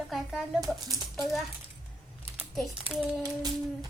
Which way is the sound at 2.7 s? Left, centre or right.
Centre.